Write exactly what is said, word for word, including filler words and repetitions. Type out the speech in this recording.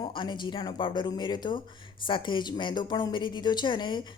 અને જીરાનો પાવડર ઉમેર્યો હતો, સાથે જ મેંદો પણ ઉમેરી દીધો છે અને.